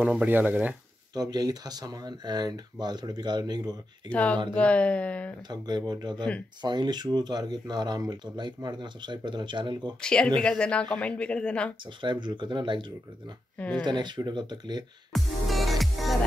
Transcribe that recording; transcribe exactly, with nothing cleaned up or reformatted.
दोनों बढ़िया लग रहे हैं। तो अब यही था सामान एंड बाल थोड़े बेकार नहीं, इग्नोर मार देना, थक गए बहुत ज़्यादा। फाइनली शूज उतार के इतना आराम मिलता है। लाइक मार देना, सब्सक्राइब कर देना चैनल को, शेयर भी कर देना, कमेंट भी कर देना, सब्सक्राइब जरूर कर देना, लाइक जरूर कर देना। मिलते हैं नेक्स्ट वीडियो, तब तक के लिए बाय।